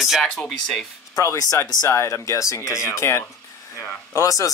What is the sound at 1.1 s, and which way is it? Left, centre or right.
Speech, left.